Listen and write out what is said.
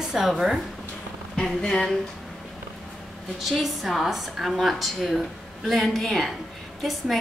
This over, and then the cheese sauce I want to blend in. This